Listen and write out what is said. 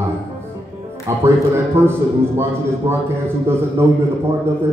I pray for that person who's watching this broadcast who doesn't know you in the pardon of their